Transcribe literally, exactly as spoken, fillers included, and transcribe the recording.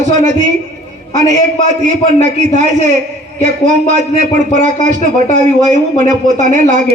નથી. અને એક વાત એ પણ નક્કી થાય છે કે કોમવાદને પણ પરાકાષ્ઠ વટાવી હોય એવું મને પોતાને લાગે.